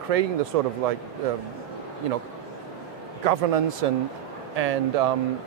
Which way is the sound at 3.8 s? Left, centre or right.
Right.